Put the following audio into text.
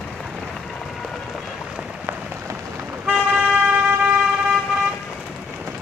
(no speech)